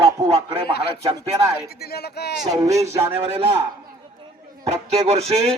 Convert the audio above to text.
बापू वाकडे महाराज चॅम्पियन आहेत. 26 जानेवारीला प्रत्येक वर्षी.